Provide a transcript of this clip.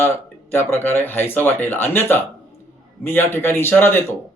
त्या प्रकारे हायसं वाटेल. अन्यथा मी या ठिकाणी इशारा देतो.